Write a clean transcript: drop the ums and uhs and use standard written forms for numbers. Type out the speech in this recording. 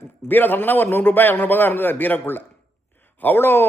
பீரோ திறந்தனா ஒரு 100 ரூபாய் 200 ரூபாய் தான் இருந்தது பீரோக்குள்ளே. அவ்வளோ.